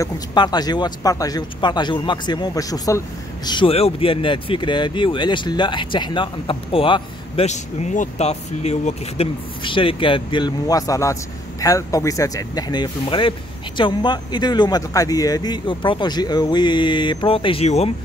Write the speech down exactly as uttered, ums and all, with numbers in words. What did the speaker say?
انكم تبارطاجيوها، تبارطاجيو تبارطاجيو ال maximum باش توصل الشعوب ديالنا هاد الفكرة هادي، وعلاش لا حتى حنا نطبقوها باش الموظف اللي هو كيخدم في الشركات ديال المواصلات بحال الطوبيسات عندنا حنايا في المغرب حتى هما يديروا لهم هاد القضية هادي ويبروتيجيوهم.